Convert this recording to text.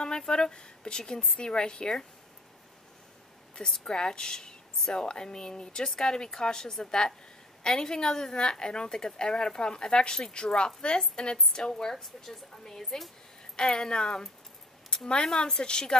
On my photo, but you can see right here the scratch. So, I mean, you just got to be cautious of that. Anything other than that, I don't think I've ever had a problem. I've actually dropped this and it still works, which is amazing. And my mom said she got